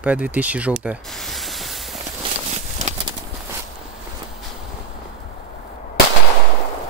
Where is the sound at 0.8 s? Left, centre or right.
Centre.